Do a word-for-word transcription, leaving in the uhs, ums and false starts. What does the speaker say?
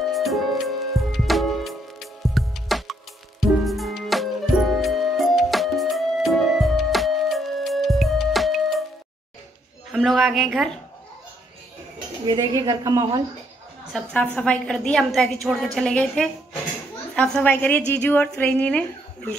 हम लोग आ गए घर। ये देखिए घर का माहौल, सब साफ सफाई कर दी। हम तो ऐसे छोड़ के चले गए थे। साफ सफाई करिए जीजू और सुरेश जी ने।